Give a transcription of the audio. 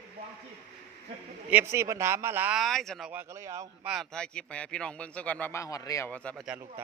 เอฟซีเพิ่นถามมาหลาย สนอกว่าก็เลยเอามาถ่ายคลิปให้พี่น้องเบิ่งซะก่อนว่ามาฮอดแล้วว่าซั่น อาจารย์ลูกตาล